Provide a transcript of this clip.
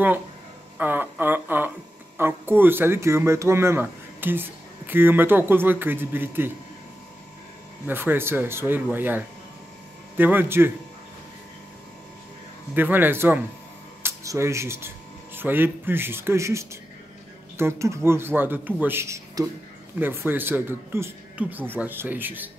En cause, c'est-à-dire qui remettront même, qui remettront en cause votre crédibilité. Mes frères et sœurs, soyez loyaux. Devant Dieu, devant les hommes, soyez justes. Soyez plus justes que justes. Dans toutes vos voies, mes frères et sœurs, dans toutes vos voies, soyez justes.